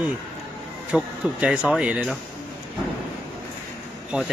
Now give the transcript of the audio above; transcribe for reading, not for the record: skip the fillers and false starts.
ชกถูกใจซ้อเอเลยเนาะ พอใจ